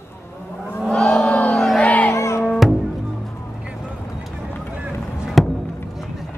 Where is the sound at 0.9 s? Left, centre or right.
Centre.